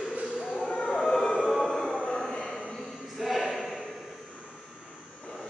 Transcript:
Stay.